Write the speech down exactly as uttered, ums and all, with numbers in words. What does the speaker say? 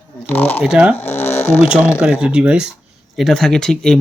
তো এটা খুবই চমৎকার একটি ডিভাইস। এটা থাকে ঠিক এই।